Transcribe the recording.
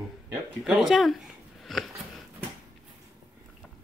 Yep, keep going. Put it down.